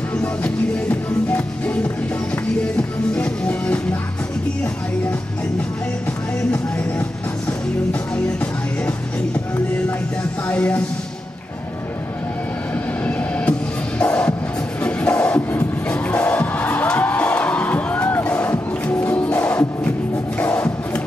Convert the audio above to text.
I'ma be the number one, yes, I'll be the number one. I take it higher and higher, higher and higher. I stay on fire, fire, keep burning like that fire.